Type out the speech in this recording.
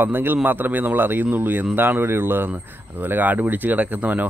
വന്നെങ്കിൽ മാത്രമേ നമ്മൾ അറിയുന്നുള്ളൂ എന്താണ് ഇവിടെ ഉള്ളതെന്ന്. അതുപോലെ കാട് പിടിച്ച് കിടക്കുന്ന.